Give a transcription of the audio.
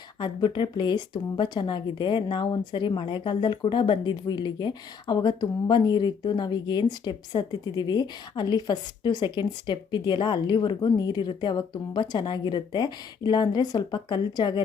ಅದು ಬಿಟ್ಟರೆ ಪ್ಲೇಸ್ ತುಂಬ ಚೆನ್ನಾಗಿದೆ. ನಾವು ಒಂದ್ಸರಿ ಮಳೆಗಾಲದಲ್ಲಿ ಕೂಡ ಬಂದಿದ್ವು ಇಲ್ಲಿಗೆ. ಆವಾಗ ತುಂಬ ನೀರಿತ್ತು. ನಾವೀಗೇನು ಸ್ಟೆಪ್ಸ್ ಹತ್ತಿದ್ದೀವಿ, ಅಲ್ಲಿ first second step ಇದೆಯಲ್ಲ, ಅಲ್ಲಿವರೆಗೂ ನೀರಿರುತ್ತೆ. ಅವಾಗ ತುಂಬ ಚೆನ್ನಾಗಿರುತ್ತೆ. ಇಲ್ಲಾಂದರೆ ಸ್ವಲ್ಪ ಕಲ್ಲು ಜಾಗ.